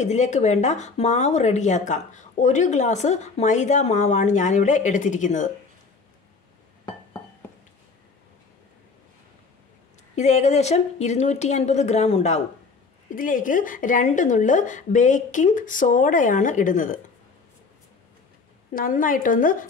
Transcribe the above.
ഇതിലേക്ക് വേണ്ട മാവ് റെഡിയാക്കാം. ഒരു ഗ്ലാസ് മൈദ മാവാണ് ഞാനിവിടെ എടുത്തിരിക്കുന്നത്. ഇത് ഏകദേശം 250 ഗ്രാം ഉണ്ടാവും. ഇതിലേക്ക് 2 നുള്ള് ബേക്കിംഗ് സോഡയാണ് ഇടുന്നത്. നന്നായിട്ടൊന്ന്